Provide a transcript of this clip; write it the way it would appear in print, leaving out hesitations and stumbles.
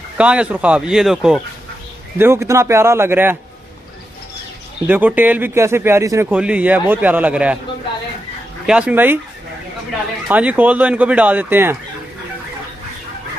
कहाँ गया सुरखाब? ये देखो, देखो कितना प्यारा लग रहा है। देखो टेल भी कैसे प्यारी इसने खोली है, बहुत प्यारा लग रहा है। क्या आसिम भाई? हाँ जी खोल दो, इनको भी डाल देते हैं।